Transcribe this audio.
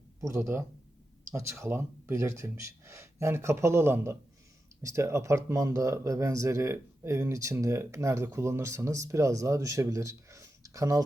Burada da açık alan belirtilmiş. Yani kapalı alanda, işte apartmanda ve benzeri evin içinde nerede kullanırsanız biraz daha düşebilir. Kanal.